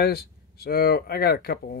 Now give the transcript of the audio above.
So I got a couple